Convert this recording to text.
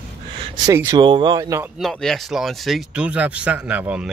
Seats are all right, not the S-line seats. Does have sat-nav on.